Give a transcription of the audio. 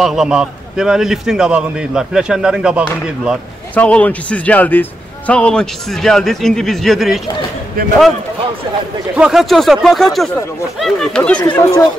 Bağlamaq. Deməli liftin qabağında idilər, pilləkənlərin qabağında idilər. Sağ olun ki, siz gəldiniz. Sağ olun ki, siz gəldiniz. İndi biz gedirik. Deməli, Plakat göster, plakat göster. Plakat göster.